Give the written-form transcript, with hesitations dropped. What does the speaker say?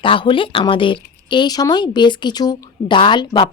তাহলে আমাদের এই সময় বেশ কিছু ডাল বা